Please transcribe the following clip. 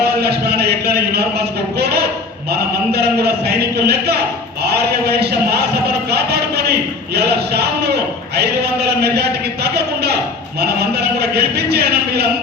లక్ష్మణ ఎట్లయినా యునానిమస్ ఒప్పుకోడు. మనమందరం కూడా సైనికులు లెక్క ఆర్యవైశ్య మహాసభను కాపాడుకొని ఇలా శ్యామ్ను 500 మెజార్టీకి తగ్గకుండా మనమందరం కూడా గెలిపించి మీరు.